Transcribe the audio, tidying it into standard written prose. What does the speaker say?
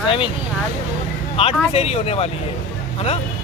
7 8वीं सहरी होने वाली है ना?